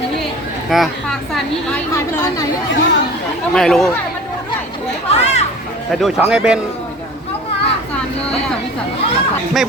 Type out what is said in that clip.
ฮะ ปากสั่นนี่ถ่ายไปตอนไหน ไม่รู้ แต่ดูช่องไอ้เบน ปากสั่นเลยอ่ะ ไม่